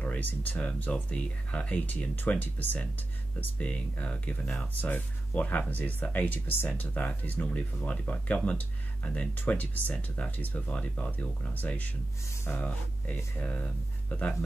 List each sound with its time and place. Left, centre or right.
0.0 s speech: left
1.1 s speech: left